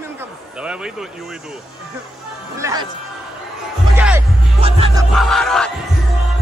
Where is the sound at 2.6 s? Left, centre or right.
Centre.